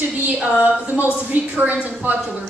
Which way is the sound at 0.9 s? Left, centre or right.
Right.